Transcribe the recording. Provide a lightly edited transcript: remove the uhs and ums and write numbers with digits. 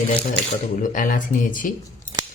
দেখো কতগুলো এলাচ নিয়েছি।